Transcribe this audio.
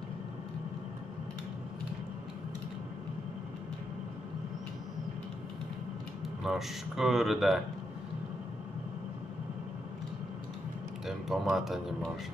No kurde. Tempomata nie można.